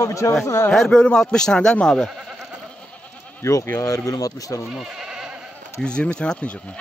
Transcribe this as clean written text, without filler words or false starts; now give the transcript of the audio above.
Bir çevirsin ha. Her bölüm 60 tane değil mi abi? Yok ya, her bölüm 60 tane olmaz. 120 tane atmayacak mı?